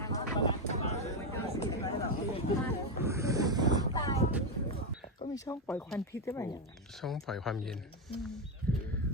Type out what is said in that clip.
ก็มีช่องปล่อยควันพิษได้ไหมเนี่ย ช่องปล่อยความเย็น